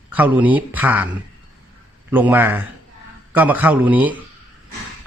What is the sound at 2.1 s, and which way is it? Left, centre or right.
A man's voice, centre.